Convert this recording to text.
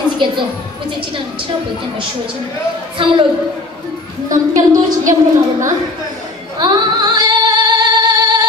འཛིན་རྒྱ་མཚོ་སྐུ་ཚེ་ཁྲི་ཕྲག་ཁྲི་ཕྲག་པོ་བརྟན་པར་ཤོག་ཅིག་ཚང་མ་ལོ་མཉམ་དུ་མཉམ་རུབ་གནང་རོགས་གནང་།